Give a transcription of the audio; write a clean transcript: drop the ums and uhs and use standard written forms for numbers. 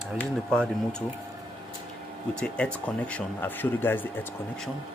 I'm using to power the motor with a earth connection. I've showed you guys the earth connection.